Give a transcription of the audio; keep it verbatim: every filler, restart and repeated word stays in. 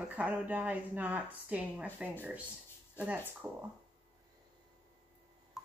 Avocado dye is not staining my fingers, so that's cool.